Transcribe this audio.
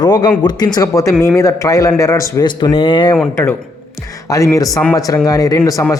రోగం గుర్తించకపోతే మీ మీద trial and errors వేస్తూనే ఉంటాడు. అది మీరు సంవత్సరం కానీ 2 సంవత్సరాలు.